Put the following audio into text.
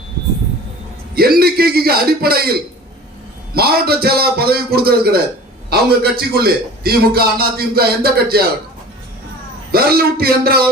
எண்ணிக்கைக்கு அடிப்படையில் மாவட்ட செயலாளர் பதவி கொடுக்கிறது கிடையாது. அவங்க கட்சிக்குள்ளே திமுக, அண்ணா திமுக, எந்த கட்சியாகட்டும் விரல் விட்டு என்ற.